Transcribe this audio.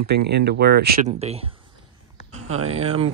Into where it shouldn't be. I am